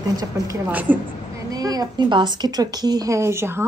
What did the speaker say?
चप्पल की आवाज़ है। मैंने अपनी बास्केट रखी है यहाँ।